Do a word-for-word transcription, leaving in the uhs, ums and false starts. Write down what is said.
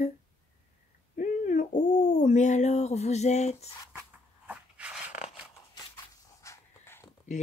Hmm, oh, mais alors vous êtes...